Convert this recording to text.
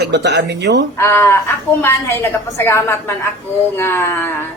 Bataan ninyo? Ako man hay nagapasalamat man ako nga.